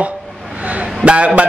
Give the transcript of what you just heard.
ដើរបិ